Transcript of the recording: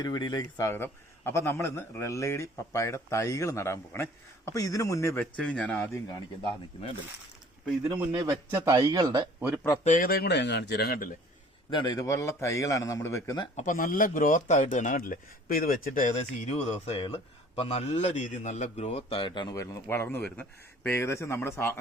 ഒരു വീഡിയോയിലേക്ക് സ്വാഗതം. അപ്പോൾ നമ്മളിന്ന് റെഡ് ലേഡി പപ്പായയുടെ തൈകൾ നടാൻ പോകണേ. അപ്പോൾ ഇതിനു മുന്നേ വെച്ചത് ഞാൻ ആദ്യം കാണിക്കാം. ദാ നിൽക്കുന്നത് കണ്ടില്ലേ. അപ്പോൾ ഇതിനു മുന്നേ വെച്ച തൈകളുടെ ഒരു പ്രത്യേകതയും കൂടെ ഞാൻ കാണിച്ചു തരാം. കണ്ടില്ലേ, ഇതാണ് ഇതുപോലുള്ള തൈകളാണ് നമ്മൾ വെക്കുന്നത്. അപ്പോൾ നല്ല ഗ്രോത്ത് ആയിട്ട് തന്നെ കണ്ടില്ലേ. ഇപ്പോൾ ഇത് വെച്ചിട്ട് ഏകദേശം 20 ദിവസമേ ഉള്ളൂ. അപ്പോൾ നല്ല രീതിയിൽ നല്ല ഗ്രോത്ത് ആയിട്ടാണ് വളർന്നു വരുന്നത്. ഇപ്പോൾ ഏകദേശം നമ്മുടെ